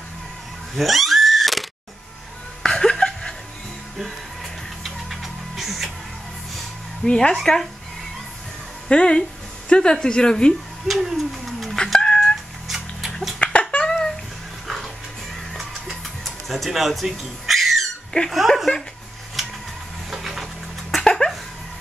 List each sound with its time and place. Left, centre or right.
0.7 s a sound: centre
2.6 s chuckle: centre
4.8 s music: centre
7.1 s a woman's voice: centre
8.8 s a woman's voice: centre
10.9 s speech: centre
11.7 s cat: centre
12.6 s a sound: centre
13.4 s a sound: left
16.3 s a sound: centre
18.1 s speech: left
19.4 s printer: centre
20.1 s music: centre
20.9 s dog: centre